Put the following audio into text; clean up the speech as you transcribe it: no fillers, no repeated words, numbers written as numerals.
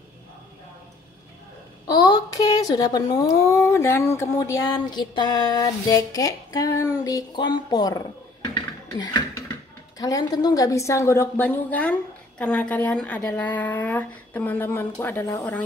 Oke, sudah penuh dan kemudian kita dekekkan di kompor. Nah, kalian tentu nggak bisa godok banyu kan? Karena kalian adalah teman-temanku adalah orang